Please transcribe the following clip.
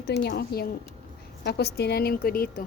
Ito niya oh, yung tapos tinanim ko dito.